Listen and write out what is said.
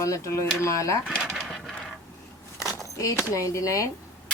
വന്നിട്ടുള്ള ഒരു മാല 899.